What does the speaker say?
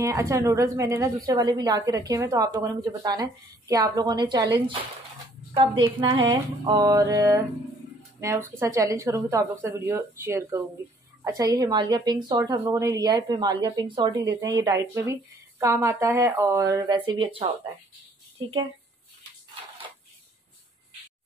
अच्छा, नूडल्स मैंने ना दूसरे वाले भी ला के रखे हुए हैं, तो आप लोगों ने मुझे बताना है कि आप लोगों ने चैलेंज कब देखना है और मैं उसके साथ चैलेंज करूँगी तो आप लोग से वीडियो शेयर करूँगी। अच्छा, ये हिमालय पिंक सॉल्ट हम लोगों ने लिया है, हिमालय पिंक सॉल्ट ही लेते हैं, ये डाइट में भी काम आता है और वैसे भी अच्छा होता है, ठीक है।